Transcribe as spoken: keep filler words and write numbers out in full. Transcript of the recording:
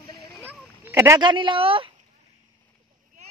Kadaga nila oh.